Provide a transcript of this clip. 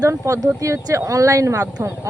পদ্ধতি হচ্ছে অনলাইন মাধ্যম।